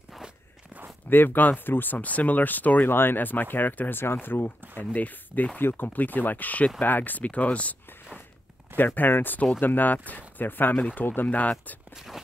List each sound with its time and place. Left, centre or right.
1.1 s speech: left
2.9 s speech: left
4.0 s speech: left
5.6 s speech: left
8.7 s speech: left